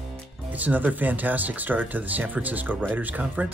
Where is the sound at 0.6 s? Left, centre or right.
Centre.